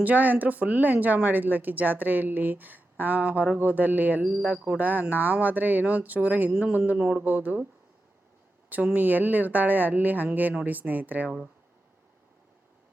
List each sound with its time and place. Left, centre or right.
0.0 s speech: right
6.5 s speech: centre
7.3 s speech: right
8.7 s speech: right